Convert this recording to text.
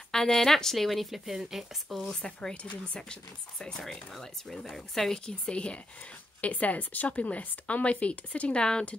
And then actually when you flip in, it's all separated in sections. So sorry, my light's really varying. So you can see here, it says shopping list, on my feet, sitting down to